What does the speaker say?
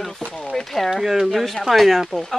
Repair. You got a loose pineapple.